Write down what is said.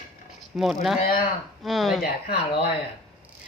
หมดเนาะ แล้ว ไปแจก 500 อ่ะ